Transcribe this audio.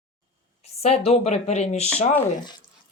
Все добре перемішали.